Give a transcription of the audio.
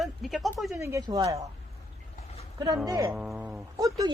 이렇게 꺾어주는 게 좋아요. 그런데 꽃도.